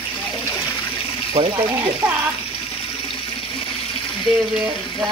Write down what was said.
40 días. De verdad.